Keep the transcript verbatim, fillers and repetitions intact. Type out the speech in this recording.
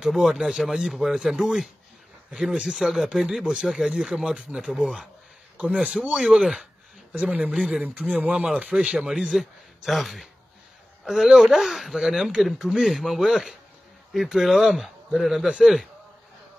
Toboa tunaacha majipu pale cha ndui, lakini yule sisi aga apendi bosi wake ajue kama watu tunatoboa. Kwa mimi asubuhi waga lazima nimlinde, nimtumie muamala fresh amalize safi. Sasa leo da nataka niamke nimtumie mambo yake ili tuelewama. Dada ananiambia Sele.